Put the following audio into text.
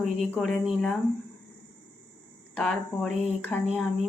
তৈরি করে নিলাম। তারপরে এখানে আমি